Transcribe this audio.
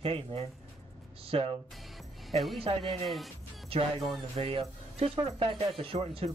Candyman. So, at least I didn't drag on the video. Just for the fact that it's a short and to the